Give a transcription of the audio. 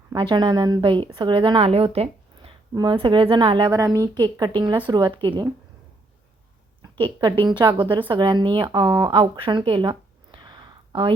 माझ्या नणंदबाई सगळेजण आले होते. मग सगळेजण आल्यावर आम्ही केक कटिंगला सुरुवात केली. केक कटिंगच्या अगोदर सगळ्यांनी औक्षण केलं.